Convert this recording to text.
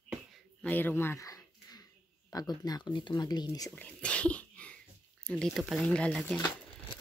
May rumar. Pagod na ako nito maglinis ulit. Dito pala yung lalagyan.